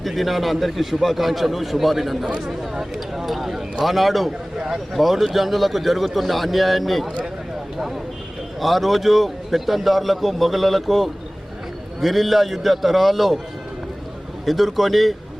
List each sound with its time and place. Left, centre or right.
0.0 s a man's voice: centre
4.3 s speech: centre
4.9 s a man's voice: centre
14.4 s a man's voice: centre